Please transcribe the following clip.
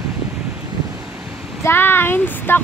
За, энэ ёстой.